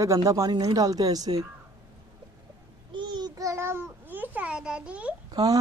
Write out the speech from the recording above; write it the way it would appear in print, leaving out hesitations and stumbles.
गंदा पानी नहीं डालते ऐसे। कहाँ?